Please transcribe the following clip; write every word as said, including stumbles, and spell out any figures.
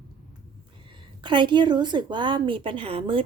ใครที่รู้สึกว่ามีปัญหามืด